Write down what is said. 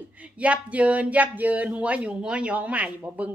ยับเยิน ยับเยิน หัวหยุ่งหัวหยองมาอยู่บ่ เบิ่ง